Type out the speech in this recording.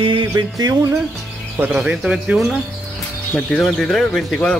21, 421, 22, 23, 24,